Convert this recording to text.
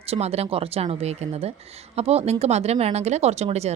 മധുരം കുറച്ചാണ് ഉപയോഗിക്കുന്നത്. അപ്പോൾ നിങ്ങൾക്ക് മധുരം വേണമെങ്കിൽ കുറച്ചും കൂടി ചേർക്കാം.